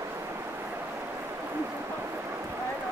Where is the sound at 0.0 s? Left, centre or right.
Right.